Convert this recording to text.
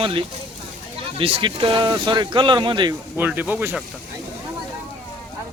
मधली biscuit, sorry, कलरमध्ये गोल्टी बघू शकता.